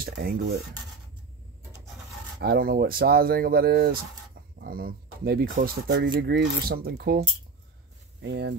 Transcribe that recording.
Just angle it. I don't know what size angle that is. I don't know, maybe close to 30 degrees or something cool. And